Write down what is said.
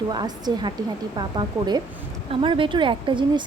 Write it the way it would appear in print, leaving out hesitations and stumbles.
আসছে হাঁটি হাঁটি পা পা করে। আমার বেটুর একটা জিনিস।